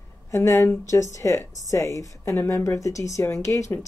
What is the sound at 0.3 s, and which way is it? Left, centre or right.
A woman's voice, left.